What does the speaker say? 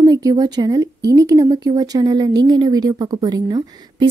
My கியூவா channel. இன்னைக்கு நம்ம கியூவா சேனலில் நீங்கள் என்ன வீடியோ பார்க்க போறீங்கன்னா,